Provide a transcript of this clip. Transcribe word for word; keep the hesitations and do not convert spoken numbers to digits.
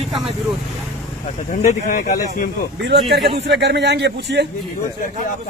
का मैं विरोध किया। अच्छा, झंडे दिखाए काले सी एम को। विरोध करके दूसरे घर में जाएंगे, पूछिए।